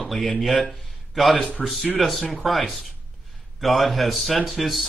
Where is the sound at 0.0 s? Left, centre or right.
Centre.